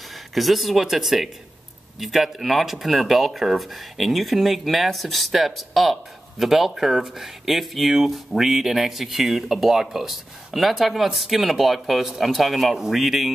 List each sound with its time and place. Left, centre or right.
0.3 s speech: centre